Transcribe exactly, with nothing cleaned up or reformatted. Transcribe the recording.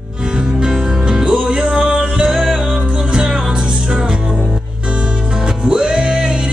Oh, your love comes out so strong. Waiting.